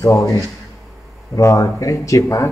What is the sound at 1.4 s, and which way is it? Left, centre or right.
A man's voice, left.